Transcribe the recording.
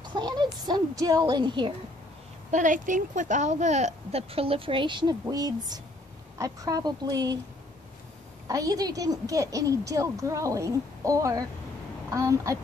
Planted some dill in here, but I think with all the proliferation of weeds, I either didn't get any dill growing, or I